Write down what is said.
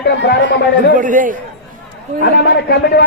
ప్రారంభమైనది. అన్న మన కమిటీ.